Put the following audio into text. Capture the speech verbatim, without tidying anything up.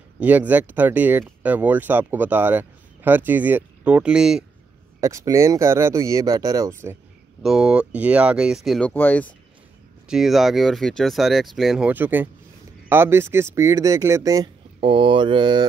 ये exact thirty eight volts आपको बता रहा है, हर चीज़ ये टोटली एक्सप्लेन कर रहा है, तो ये बेटर है उससे। तो ये आ गई इसकी लुक वाइज चीज़ आ गई और फीचर्स सारे एक्सप्लेन हो चुके हैं। अब इसकी स्पीड देख लेते हैं और।